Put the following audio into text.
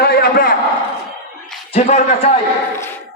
আমরা ঝিকরগাছায়।